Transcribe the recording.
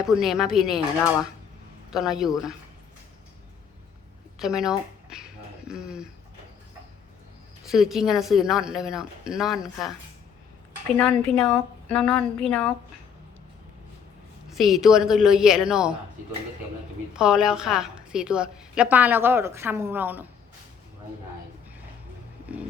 พุ่นเนมาพี่เนเราอะ ตอนเราอยู่นะ ใช่ไหมนก สื่อจริงกันนะสื่อนอนเลยพี่น้องนอนค่ะ พี่นอนพี่นกน้องนอนพี่นก สี่ตัวนั่นก็เลยแยะแล้วเนาะ สี่ตัวก็เต็มแล้วจะมี พอแล้วค่ะสี่ตัว แล้วปลาเราก็ทำของเราเนาะ ไว้ยาย